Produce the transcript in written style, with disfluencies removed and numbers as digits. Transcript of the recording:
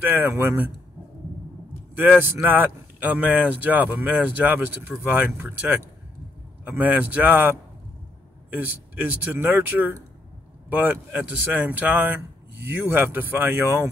Understand, women, that's not a man's job. A man's job is to provide and protect. A man's job is to nurture, but at the same time, you have to find your own.